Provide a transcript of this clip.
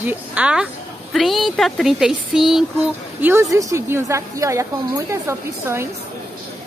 A 30, 35. E os vestidinhos aqui, olha, com muitas opções.